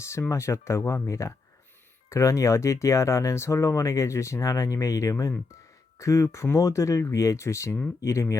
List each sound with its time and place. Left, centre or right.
0.0 s speech: left